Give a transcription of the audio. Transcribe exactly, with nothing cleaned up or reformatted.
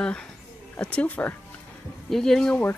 A twofer. You're getting a work.